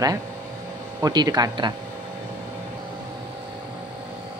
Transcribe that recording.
ஒட்டிட்டு காட்டுறேன்.